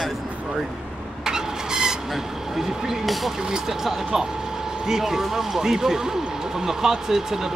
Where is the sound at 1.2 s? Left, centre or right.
Centre.